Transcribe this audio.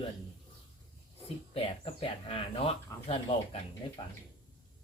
อน18กับ85เนาะซั่นเว้ากันในฝัน